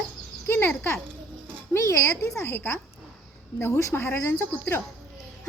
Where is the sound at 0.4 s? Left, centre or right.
Left.